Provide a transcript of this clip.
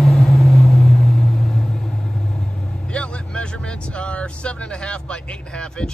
The outlet measurements are 7.5 by 8.5 inches.